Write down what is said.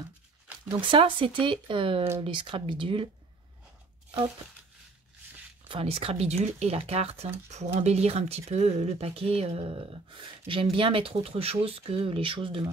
Donc ça, c'était les scrap bidules. Hop. Enfin, les scrap bidules et la carte, hein, pour embellir un petit peu le paquet. J'aime bien mettre autre chose que les choses de